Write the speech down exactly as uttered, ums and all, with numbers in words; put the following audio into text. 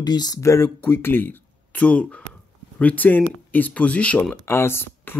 This very quickly to retain his position as.